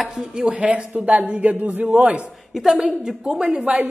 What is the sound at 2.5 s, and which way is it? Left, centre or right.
Speech, centre.